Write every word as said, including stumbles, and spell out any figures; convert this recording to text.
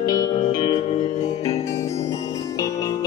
(no speech)